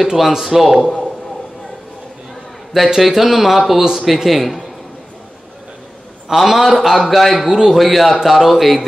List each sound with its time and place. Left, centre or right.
0.1 s a man's voice: centre
0.7 s a man's voice: centre
3.0 s speech: centre
6.3 s speech: centre
7.4 s a man's voice: centre
7.7 s speech: centre
8.2 s speech: centre